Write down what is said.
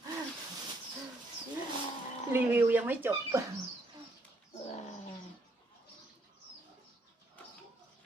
รีวิวยังไม่จบ